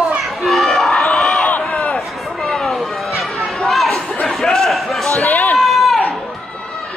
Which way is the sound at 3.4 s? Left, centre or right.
Centre.